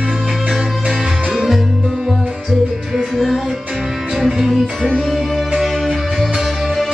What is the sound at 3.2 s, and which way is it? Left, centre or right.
Music, centre.